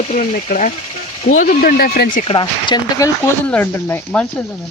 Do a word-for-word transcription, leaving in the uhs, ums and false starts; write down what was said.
కోతులు ఉన్నాయి ఇక్కడ, కోతులు ఉండే ఫ్రెండ్స్. ఇక్కడ చింతకాయలు కోతులు ఉంటున్నాయి, మనుషులు.